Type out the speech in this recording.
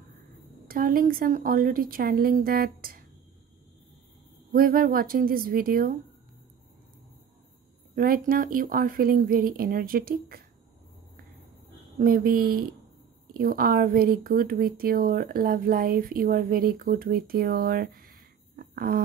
Darlings, I'm already channeling that whoever watching this video right now, you are feeling very energetic. Maybe you are very good with your love life, you are very good with your